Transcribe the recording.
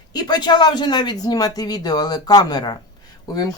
І почала вже навіть знімати відео, але камера увімкнула.